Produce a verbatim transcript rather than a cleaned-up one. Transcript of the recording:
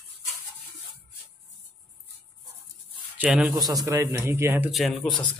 Channel को subscribe नहीं किया है तो चैनल को सब्सक्राइब।